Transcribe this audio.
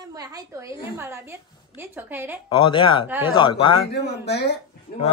12 tuổi nhưng mà là biết biết chỗ khê đấy. Ồ thế à? Thế giỏi quá. Bé.